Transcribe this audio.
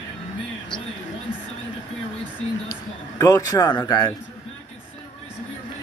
Man, what a one-sided affair we've seen thus far. Go Toronto, guys.